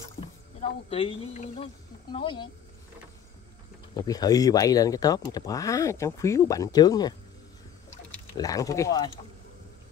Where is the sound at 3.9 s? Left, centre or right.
Centre.